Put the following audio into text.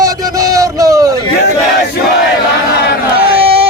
देणार नाही.